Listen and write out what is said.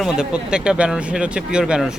মধ্যে প্রত্যেকটা বেনারসির হচ্ছে পিওর বেনারসি।